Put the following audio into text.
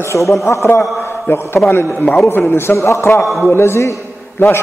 ثعبان أقرع. طبعا المعروف أن الإنسان الأقرع هو الذي لا.